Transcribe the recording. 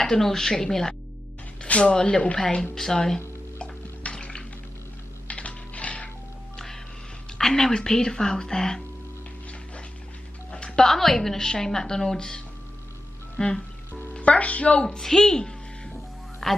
McDonald's treated me like for little pay, so. And there was paedophiles there. But I'm not even gonna shame McDonald's. Brush your teeth. I